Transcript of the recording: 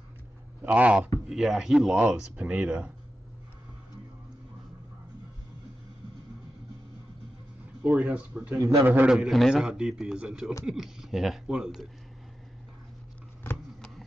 Oh, yeah, he loves Pineda. Or he has to pretend. You've never heard of Pineda? How deep he is into him. Yeah. One of the two.